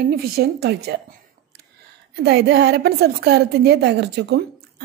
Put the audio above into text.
Magnificent culture. അതായത് ഹാരപ്പൻ സംസ്കാരത്തിന്റെ തകർച്ചക്കും.